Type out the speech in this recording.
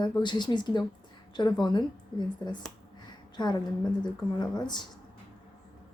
Bo gdzieś mi zginął czerwonym, więc teraz czarnym będę tylko malować.